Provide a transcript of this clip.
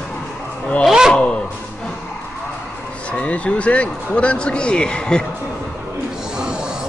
哇哦！最終戦、五段突き。